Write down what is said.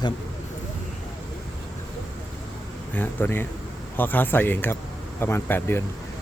ครับ นะฮะตัวนี้พ่อค้าใส่เองครับประมาณ 8 เดือน